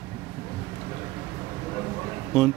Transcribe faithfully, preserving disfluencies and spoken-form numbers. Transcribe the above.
Und